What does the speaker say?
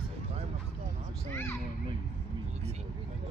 Так само ми бігають.